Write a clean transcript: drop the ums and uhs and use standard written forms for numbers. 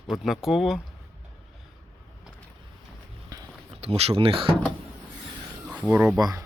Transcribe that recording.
Однаково, тому що в них хвороба.